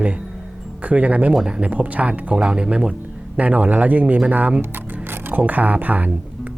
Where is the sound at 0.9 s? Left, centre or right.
Right.